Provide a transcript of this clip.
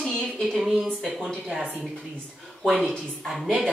It means the quantity has increased. When it is a negative,